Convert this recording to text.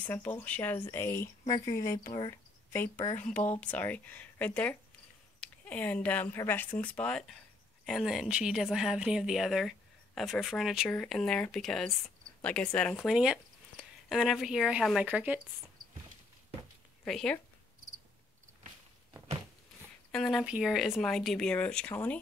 Simple. She has a mercury vapor bulb, sorry, right there, and her basking spot. And then she doesn't have any of the other of her furniture in there because, like I said, I'm cleaning it. And then over here I have my crickets right here. And then up here is my dubia roach colony.